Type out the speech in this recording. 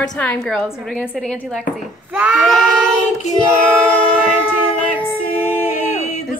More time, girls. What are we going to say to Auntie Lexi? Thank you, Auntie Lexi.